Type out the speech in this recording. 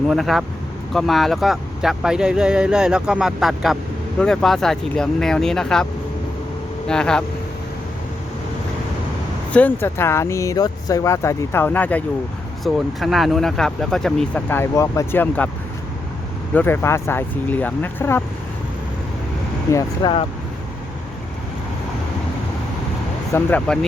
นู้นนะครับ ก็มาแล้วก็จะไปเรื่อยๆเรื่อยๆแล้วก็มาตัดกับรถไฟฟ้าสายสีเหลืองแนวนี้นะครับ ซึ่งสถานีรถไฟฟ้าสายสีเทาน่าจะอยู่โซนข้างหน้านู้นนะครับ แล้วก็จะมีสกายวอล์กมาเชื่อมกับ รถไฟฟ้าสายสีเหลืองนะครับ เนี่ยครับ สำหรับวันนี้